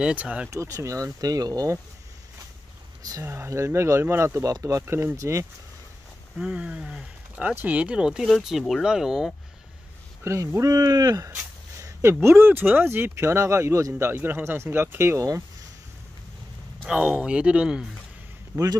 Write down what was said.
잘 쫓으면 돼요. 자, 열매가 얼마나 또박또박 크는지. 아직 얘들은 어떻게 될지 몰라요. 그래, 물을 줘야지 변화가 이루어진다. 이걸 항상 생각해요. 얘들은 물 좀.